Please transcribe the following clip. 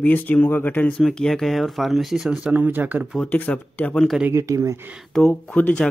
20 टीमों का गठन इसमें किया गया है और फार्मेसी संस्थानों में जाकर भौतिक सत्यापन करेगी टीमें। तो खुद।